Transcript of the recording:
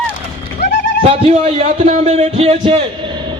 સાથીઓ, આ યાતના અમે વેઠીએ છીએ.